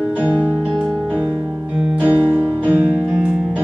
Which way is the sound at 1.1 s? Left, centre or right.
Centre.